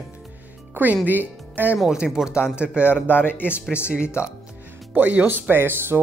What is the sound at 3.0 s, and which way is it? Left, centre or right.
Speech, left.